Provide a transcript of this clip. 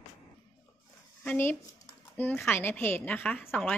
อันนี้ขายในเพจนะคะ